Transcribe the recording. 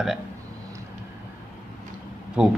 แหละ ถูก